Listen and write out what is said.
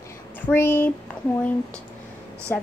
3.7.